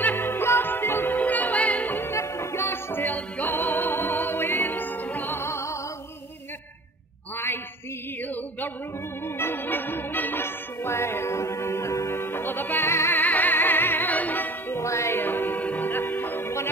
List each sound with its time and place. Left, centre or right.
0.0 s music: left
1.1 s music: left
2.1 s music: left
9.4 s music: left
13.2 s music: left
14.8 s music: left
15.1 s music: left